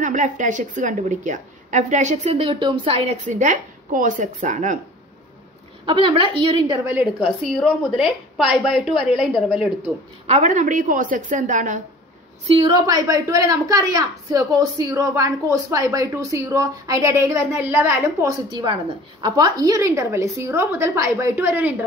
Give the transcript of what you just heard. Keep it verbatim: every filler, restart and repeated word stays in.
നമ്മൾ F dash X കണ്ടുപിടിക്കുക. F dash X എന്ത് കിട്ടും? സൈൻ എക്സിന്റെ കോസ് എക്സ് ആണ്. അപ്പൊ നമ്മൾ ഈ ഒരു ഇന്റർവെൽ എടുക്കുക, സീറോ മുതൽ pi by two വരെയുള്ള ഇന്റർവെൽ എടുത്തു. അവിടെ നമ്മുടെ ഈ കോസ് എക്സ് എന്താണ്? Zero pi by two അല്ലെ? നമുക്കറിയാം cos zero one, cos pi by two zero, അതിന്റെ ഇടയിൽ വരുന്ന എല്ലാ വാല്യൂം പോസിറ്റീവ് ആണെന്ന്. അപ്പോൾ ഈ ഒരു ഇന്റർവെൽ സീറോ മുതൽ pi by two വരെ ഒരു ഇന്റർവെൽ.